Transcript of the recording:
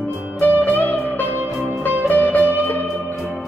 (no speech)